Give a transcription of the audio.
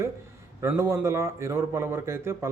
220 రూపాయల వరకు అయితే.